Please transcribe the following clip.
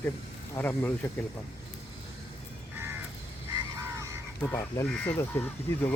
ते आराम मिळू शकेल. पहा, हे पहा, आपल्याला दिसत असेल किती जवळ.